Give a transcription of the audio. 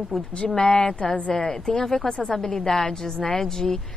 De metas, tem a ver com essas habilidades, né, de